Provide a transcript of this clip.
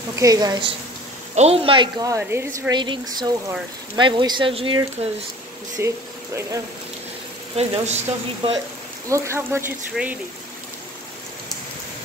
Okay, guys. Oh my god, it is raining so hard. My voice sounds weird because, you see, right now, my nose is stuffy, but look how much it's raining.